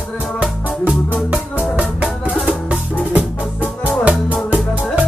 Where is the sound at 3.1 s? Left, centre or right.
Right.